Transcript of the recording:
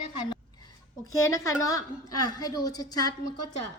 นะคะ โอเคนะคะเนาะอ่ะให้ดูชัดๆ มันก็จะ